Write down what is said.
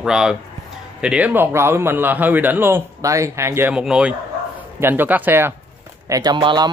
R. Thì đĩa X1R của mình là hơi bị đỉnh luôn. Đây, hàng về một nồi dành cho các xe 135.